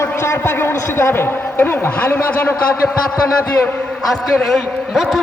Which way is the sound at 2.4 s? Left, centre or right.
Left.